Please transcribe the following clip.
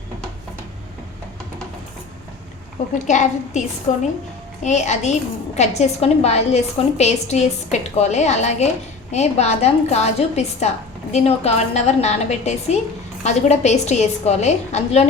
ఒక క్యారెట్ తీసుకొని అది కట్ చేసుకొని బాయిల్ చేసుకొని పేస్ట్ చేసి పెట్టుకోవాలి. అలాగే బాదం, కాజు, పిస్తా దీన్ని ఒక 1 అవర్ నానబెట్టేసి అది కూడా పేస్ట్ చేసుకోవాలి. అందులోనే.